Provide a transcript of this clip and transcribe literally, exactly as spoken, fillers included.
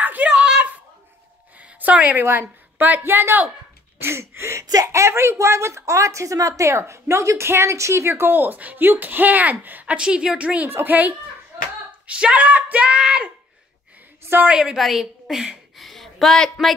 Get off! Sorry, everyone. But yeah, no. To everyone with autism out there, no, you can achieve your goals. You can achieve your dreams, okay? Shut up, Dad! Sorry, everybody. But my